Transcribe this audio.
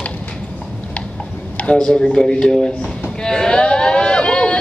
How's everybody doing? Good.